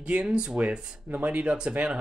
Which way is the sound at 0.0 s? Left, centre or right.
Right.